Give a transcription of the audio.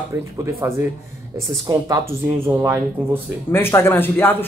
Pra gente poder fazer esses contatozinhos online com você. Meu Instagram é Giliardo